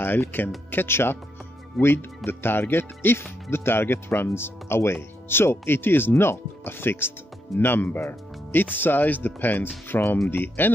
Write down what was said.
can catch up with the target if the target runs away. So it is not a fixed number. Its size depends from the